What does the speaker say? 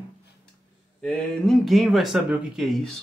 Ninguém vai saber o que que é isso.